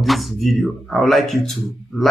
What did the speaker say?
This video, I would like you to like.